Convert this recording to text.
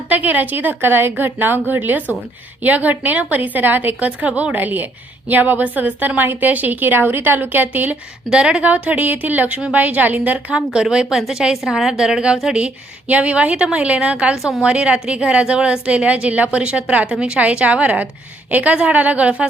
हत्या केल्याची धक्कादायक घटना घडली असून या घटनेनं परिसरात एकच खळबळ उडाली आहे. याबाबत सविस्तर माहिती अशी की राहुरी तालुक्यातील दरडगाव थडी येथील लक्ष्मीबाई जालिंदर खामकर, वय 45, राहणार दरडगाव थडी या विवाहित महिलेनं काल सोमवारी रात्री घराजवळ असलेल्या जिल्हा परिषद प्राथमिक शाळेच्या आवारात एका झाडाला गळफास.